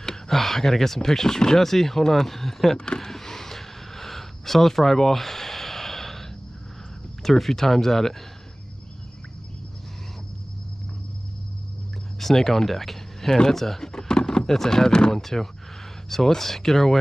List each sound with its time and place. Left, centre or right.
0.3 s speech: centre
1.6 s speech: centre
3.0 s gasp: centre
7.2 s speech: centre
12.2 s speech: centre
13.9 s a sound: left
14.4 s speech: centre
14.9 s speech: left
15.1 s speech: centre